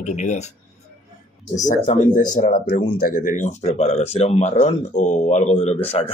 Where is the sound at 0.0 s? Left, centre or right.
Left.